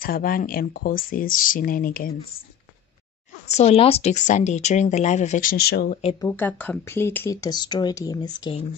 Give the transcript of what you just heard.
Thabang and Khosi's shenanigans. So last week Sunday during the live eviction show, Ebuka completely destroyed Yemi's game.